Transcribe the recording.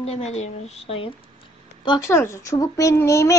Demediğimizi sayın. Baksanıza, çubuk benim neyime